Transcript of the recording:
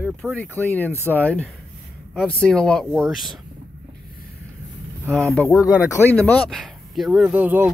They're pretty clean inside. I've seen a lot worse. But we're going to clean them up, get rid of those old